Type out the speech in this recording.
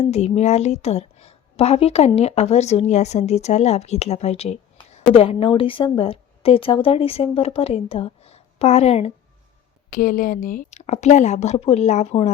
संधी मिळाली तर भाविकांनी आवर्जून या संधीचा लाभ घेतला पाहिजे. उद्या 9 डिसेंबर ते 14 डिसेंबरपर्यंत पारायण केल्याने आपल्याला भरपूर लाभ होणार.